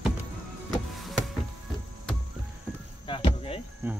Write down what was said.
काठ हो है।